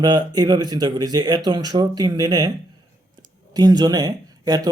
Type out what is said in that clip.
আমরা এইভাবে চিন্তা করি যে এত অংশ 3 দিনে তিনজনে এত।